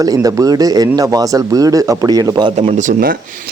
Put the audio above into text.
இந்த வீடு என்ன வாசல் வீடு அப்படின்னு பார்த்தோம்னு சொன்னால்,